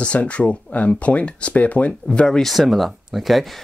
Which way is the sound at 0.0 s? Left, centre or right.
Left.